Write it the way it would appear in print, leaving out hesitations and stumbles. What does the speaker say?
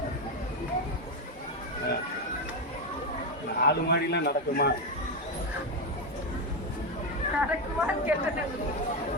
4 மாடிலாம் நடக்குமா? நடக்குமான்னு கேட்டேன்.